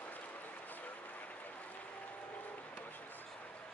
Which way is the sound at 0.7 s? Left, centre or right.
Left.